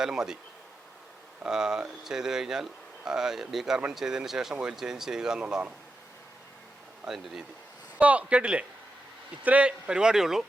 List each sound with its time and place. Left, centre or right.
0.0 s speech: centre
1.5 s speech: centre
7.1 s speech: centre
7.9 s speech: centre